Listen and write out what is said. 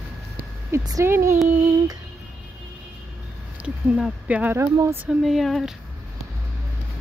It's raining. कितना प्यारा मौसम है यार।